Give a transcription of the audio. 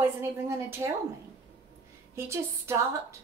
Wasn't even going to tell me. He just stopped.